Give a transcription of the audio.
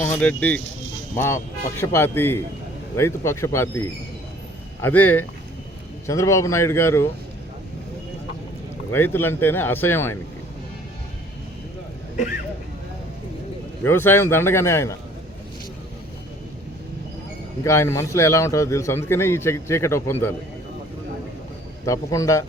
జగన్మోహన్ రెడ్డి మా పక్షపాతి, రైతు పక్షపాతి. అదే చంద్రబాబు నాయుడు గారు రైతులంటేనే అసహ్యం ఆయనకి. వ్యవసాయం దండగానే ఆయన. ఇంకా ఆయన మనసులో ఎలా ఉంటుందో తెలుసు. అందుకనే ఈ చీకటి ఒప్పందాలు. తప్పకుండా.